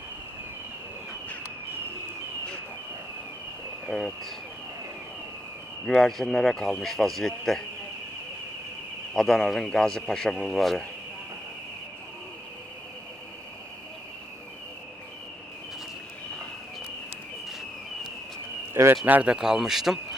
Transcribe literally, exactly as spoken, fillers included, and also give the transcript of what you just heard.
Evet. Güvercinlere kalmış vaziyette. Adana'nın Gazipaşa Bulvarı. Evet, nerede kalmıştım?